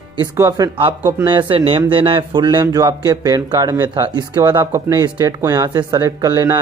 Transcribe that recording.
इसके बाद फ्रेंड आपको अपने ऐसे नेम देना है, फुल नेम जो आपके पैन कार्ड में था। इसके बाद आपको अपने स्टेट को यहाँ से सेलेक्ट कर लेना।